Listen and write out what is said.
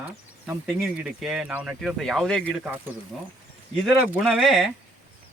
ನಮ್ಮ ತೆಂಗಿನ ಗಿಡಕ್ಕೆ, ನಾವು ನಟ್ಟಿರೋಂಥ ಯಾವುದೇ ಗಿಡಕ್ಕೆ ಹಾಕಿದ್ರು ಇದರ ಗುಣವೇ.